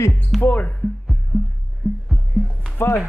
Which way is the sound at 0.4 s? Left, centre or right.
Left.